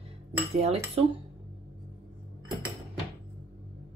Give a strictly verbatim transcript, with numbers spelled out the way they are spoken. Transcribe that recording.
Zdjelicu.